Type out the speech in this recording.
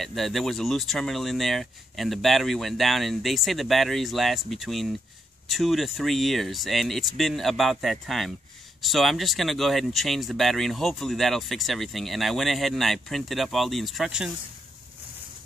There was a loose terminal in there and the battery went down, and they say the batteries last between 2 to 3 years, and it's been about that time. So I'm just going to go ahead and change the battery, and hopefully that'll fix everything. And I went ahead and I printed up all the instructions.